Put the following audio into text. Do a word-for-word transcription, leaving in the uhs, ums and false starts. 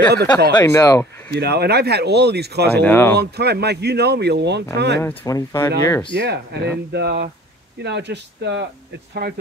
Other cars. I know. You know, and I've had all of these cars a I know. long time. Mike, you know me a long time. I know, twenty-five You know? years. Yeah, and, and uh, you know, just uh, it's time to.